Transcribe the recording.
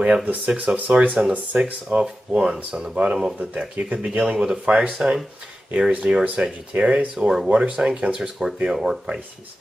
We have the Six of Swords and the Six of Wands on the bottom of the deck. You could be dealing with a fire sign, Aries, Leo, or Sagittarius, or a water sign, Cancer, Scorpio, or Pisces.